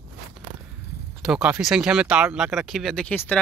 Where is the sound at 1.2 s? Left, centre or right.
Centre.